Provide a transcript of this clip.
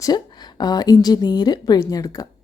ഇഞ്ചി നീര് പിഴിഞ്ഞെടുക്കുക.